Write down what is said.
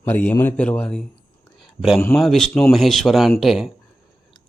మరి ఏమని పిలవాలి? బ్రహ్మ విష్ణు మహేశ్వర అంటే.